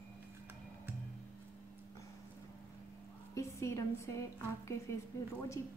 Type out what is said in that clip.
इस सीरम से आपके फेस पे रोज ही।